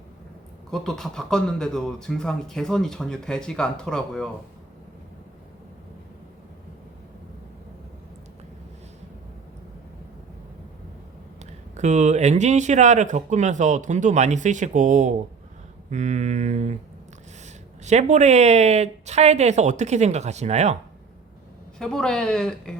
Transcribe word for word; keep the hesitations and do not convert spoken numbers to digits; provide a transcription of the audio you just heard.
그것도 다 바꿨는데도 증상이 개선이 전혀 되지가 않더라고요. 그 엔진 실화를 겪으면서 돈도 많이 쓰시고, 음, 쉐보레 차에 대해서 어떻게 생각하시나요? 쉐보레.